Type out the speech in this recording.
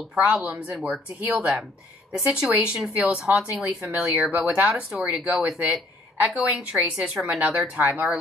Problems and work to heal them. The situation feels hauntingly familiar, but without a story to go with it, echoing traces from another time are